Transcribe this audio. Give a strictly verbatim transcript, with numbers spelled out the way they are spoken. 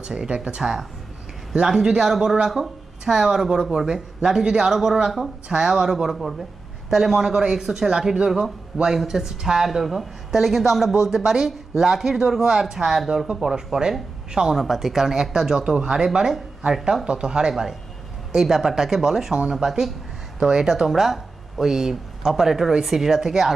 এটা একটা ছায়া। লাঠি যদি আরও বড় রাখো, ছায়াও আরও বড় পড়বে। লাঠি যদি আরও বড় রাখো, ছায়াও আরও বড় পড়বে। তাহলে মনে করো এক্স হচ্ছে লাঠির দৈর্ঘ্য, ওয়াই হচ্ছে ছায়ার দৈর্ঘ্য। তাহলে কিন্তু আমরা বলতে পারি লাঠির দৈর্ঘ্য আর ছায়ার দৈর্ঘ্য পরস্পরের সমানুপাতিক, কারণ একটা যত হারে বাড়ে আরেকটাও তত হারে বাড়ে। এই ব্যাপারটাকে বলে সমানুপাতিক। তো এটা তোমরা ওই অপারেটর ওই সিডিটা থেকে।